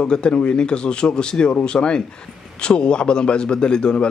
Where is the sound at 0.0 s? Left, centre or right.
Left.